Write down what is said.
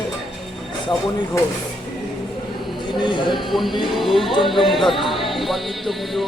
শ্রাবণী ঘোষ, যিনি হেড পণ্ডিত গৌরচন্দ্র মুখার্জি। আমার নিত্য পুজো।